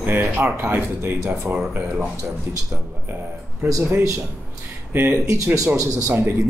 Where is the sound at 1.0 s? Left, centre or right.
Right.